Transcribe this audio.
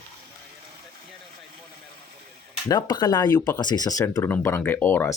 Napakalayo pa kasi sa sentro ng Barangay Oras.